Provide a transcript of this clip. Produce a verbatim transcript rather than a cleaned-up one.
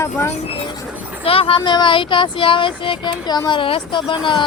તો સામે વા હિટાચી આવે છે, કેમ કે અમારે રસ્તો બનાવવા.